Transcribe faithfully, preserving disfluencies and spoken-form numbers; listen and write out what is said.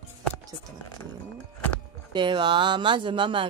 ちょっと待ってよ。では、まずママ。